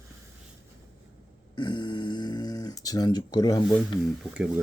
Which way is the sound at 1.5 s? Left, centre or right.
Centre.